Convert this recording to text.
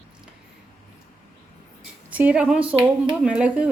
சீரகம், சோம்பு, மிளகு.